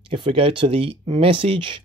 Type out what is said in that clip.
If we go to the message,